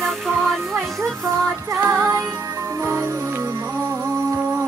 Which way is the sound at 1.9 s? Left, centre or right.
Right.